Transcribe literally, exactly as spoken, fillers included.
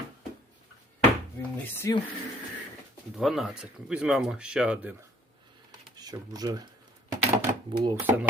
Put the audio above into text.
Він не сів. дванадцять. Візьмемо ще один, щоб вже було все.